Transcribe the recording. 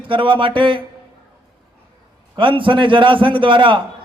કરવા માટે કંસ અને જરાસંઘ દ્વારા.